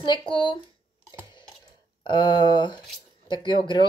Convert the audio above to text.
Sneku, takového grill.